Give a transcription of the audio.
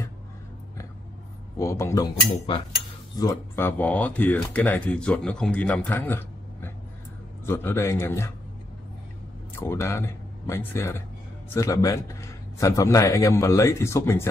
Vỏ bằng đồng có màu vàng. Ruột và vỏ thì cái này thì ruột nó không ghi 5 tháng rồi. Này, ruột ở đây anh em nhé. Cổ đá này, bánh xe này, rất là bén. Sản phẩm này anh em mà lấy thì shop mình sẽ.